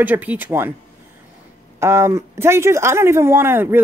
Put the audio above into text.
Georgia peach one. To tell you the truth, I don't even want to really.